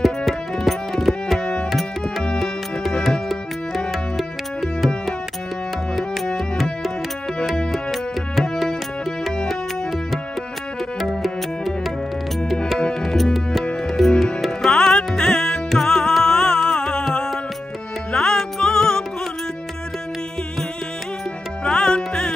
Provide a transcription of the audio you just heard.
प्रातः काल लागो गुर चरनी, प्रातः।